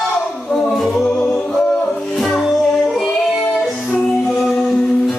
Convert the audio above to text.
Oh, oh, oh, oh.